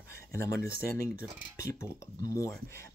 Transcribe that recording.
And I'm understanding the people more.